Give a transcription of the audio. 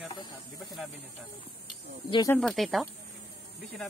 Di ba sinabi niya sa akin? Gerson Portito? Di sinabi.